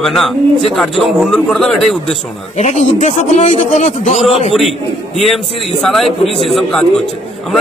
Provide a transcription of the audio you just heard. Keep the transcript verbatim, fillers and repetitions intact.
না, সে কার্যক্রম ভন্ডুল করে দেবে, এটাই উদ্দেশ্য ওনার। এটা কি উদ্দেশ্য প্রণোদিত কোনো? পুরোপুরি টিএমসির ইশারায় পুলিশ এসব কাজ করছে। আমরা।